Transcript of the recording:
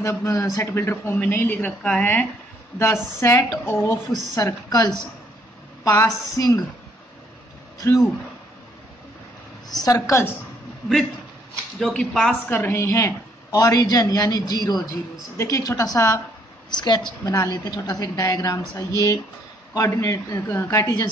मतलब set builder form में नहीं लिख रखा है। The set of circles passing through, circles वृत्त जो कि पास कर रहे हैं ओरिजिन यानी 0 0 से। देखिए एक छोटा सा स्केच बना लेते हैं, छोटा सा एक डायग्राम सा। ये कोऑर्डिनेट कार्टेशियन।